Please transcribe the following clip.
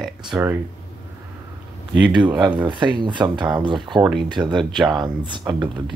Right? You do other things sometimes according to the John's ability.